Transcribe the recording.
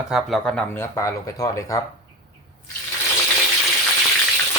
ครับเราก็นำเนื้อปลาลงไปทอดเลยครับ